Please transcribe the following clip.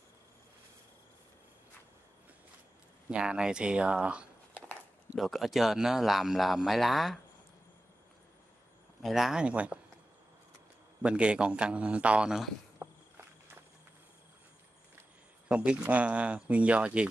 Nhà này thì được ở trên nó làm là mái lá. Mái lá nha các bạn. Bên kia còn căn to nữa. Không biết nguyên do gì.